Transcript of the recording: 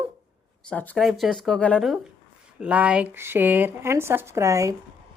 Subscribe చేసుకోగలరు. Like, share and subscribe.